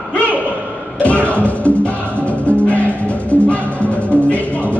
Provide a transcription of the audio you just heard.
1, 2, 3, 4, 5.